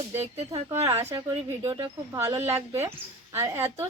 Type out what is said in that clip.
দেখতে থাকো, আর আশা করি ভিডিওটা খুব ভালো লাগবে। আর এত